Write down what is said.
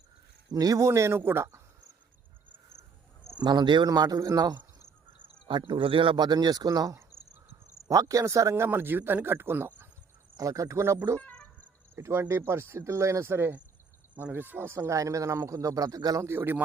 నీవు నేను కూడా మనం దేవుని మాటలు విందాం, వాటిని హృదయంలో భద్రం చేసుకుందాం, వాక్యానుసారంగా మన జీవితాన్ని కట్టుకుందాం. అలా కట్టుకున్నప్పుడు ఎటువంటి పరిస్థితుల్లో అయినా సరే మన విశ్వాసంగా ఆయన మీద నమ్మకంతో బ్రతకగలం. దేవుడి.